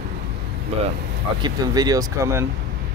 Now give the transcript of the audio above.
But I'll keep them videos coming.